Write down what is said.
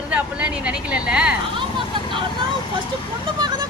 அப்படிலாம் நீ நினைக்கலல்ல? ஆமா, ஃபர்ஸ்ட் பொண்ணு பார்க்க தான்.